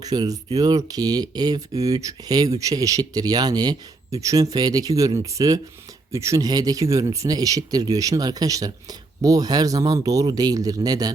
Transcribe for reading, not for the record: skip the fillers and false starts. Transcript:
Bakıyoruz. Diyor ki F3 H3'e eşittir. Yani 3'ün F'deki görüntüsü 3'ün H'deki görüntüsüne eşittir diyor. Şimdi arkadaşlar, bu her zaman doğru değildir. Neden?